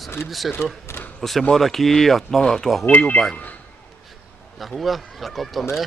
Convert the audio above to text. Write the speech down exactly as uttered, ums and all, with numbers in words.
Líder do setor. Você mora aqui, a, na tua rua e o bairro? Na rua Jacob Tomé.